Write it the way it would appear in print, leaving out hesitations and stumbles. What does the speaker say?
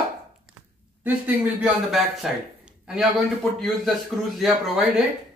This thing will be on the back side, and you are going to use the screws they are provided.